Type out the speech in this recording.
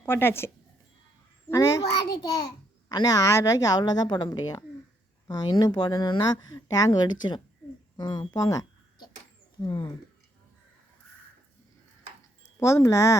போட்டாச்சு. அண்ணே அண்ணே, 1000 ரூபாய்க்கு அவ்வளோதான் போட முடியும். இன்னும் போடணுன்னா டேங்க் வெடிச்சிடும். போங்க. போதும்ல?